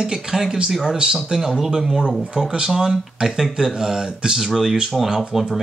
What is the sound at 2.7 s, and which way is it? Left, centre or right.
Speech, centre.